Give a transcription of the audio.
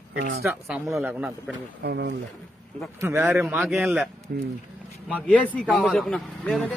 Extra సంబళం లేకుండా అంత పని. అవునవునులే. వేరే మాకేం లే, మాకు ఏసీ కావాలి లేదంటే.